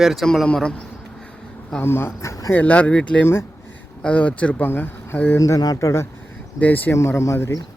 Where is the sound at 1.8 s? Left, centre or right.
Left.